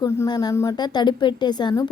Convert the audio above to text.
అనమాట. తడి పెట్టేశాను.